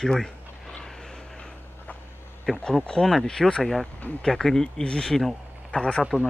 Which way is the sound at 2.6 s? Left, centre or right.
Centre.